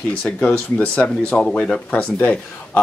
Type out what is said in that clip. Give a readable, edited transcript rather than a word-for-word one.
Piece. It goes from the 70s all the way to present day.